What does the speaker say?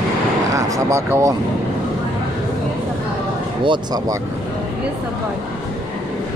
А, собака вон. Вот собака. Две собаки.